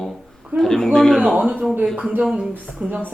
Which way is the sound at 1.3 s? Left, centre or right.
Right.